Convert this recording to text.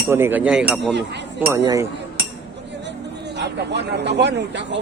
ตัวนี้ก็ใหญ่ครับผมนี่หัวใหญ่ ตะพอนตะพอนจักเขา